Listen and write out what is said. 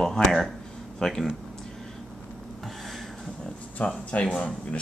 Higher so I can tell you what I'm going to